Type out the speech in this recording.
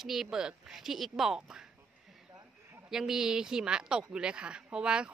นีเบิร์กที่อีกบอก ยังมีหิมะตกอยู่เลยค่ะ เพราะว่า